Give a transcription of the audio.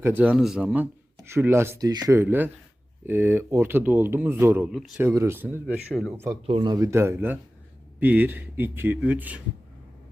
Takacağınız zaman şu lastiği şöyle ortada oldu mu zor olur. Çevirirsiniz ve şöyle ufak tornavidayla 1, 2, 3.